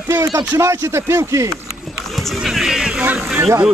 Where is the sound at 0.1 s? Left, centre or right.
Right.